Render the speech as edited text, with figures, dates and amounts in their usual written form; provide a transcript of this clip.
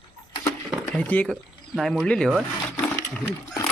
ती एक नाही मोडलेली हो.